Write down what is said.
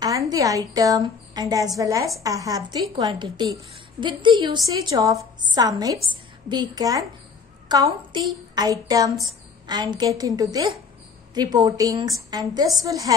And the item, and as well as I have the quantity. With the usage of SUMIFS, we can count the items and get into the reportings, and this will help.